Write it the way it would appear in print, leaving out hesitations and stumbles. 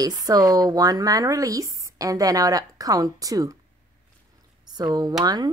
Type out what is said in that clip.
So one man release, and then I would count two. So 1,